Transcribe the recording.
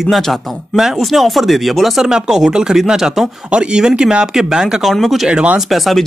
खरीदना चाहता हूं। मैं उसने ऑफर दे दिया, बोला सर मैं आपका होटल खरीदना चाहता हूं और इवन कि मैं आपके बैंक अकाउंट में कुछ एडवांस पैसा भी।